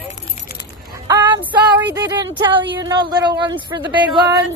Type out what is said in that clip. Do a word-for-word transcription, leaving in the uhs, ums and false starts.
I'm sorry they didn't tell you no little ones for the big ones.